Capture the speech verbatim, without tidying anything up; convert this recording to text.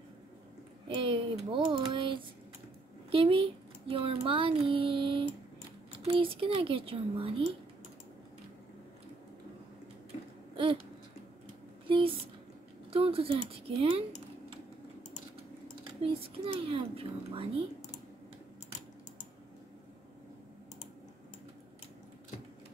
Hey, boys. Give me your money. Please, can I get your money? Uh, please, don't do that again. Please, can I have your money?